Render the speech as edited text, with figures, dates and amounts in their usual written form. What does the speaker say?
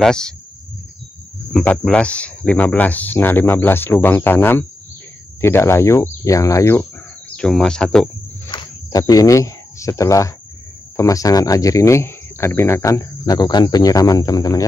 14, 15. Nah, 15 lubang tanam tidak layu, yang layu cuma satu. Tapi ini setelah pemasangan ajir ini admin akan lakukan penyiraman teman-teman ya.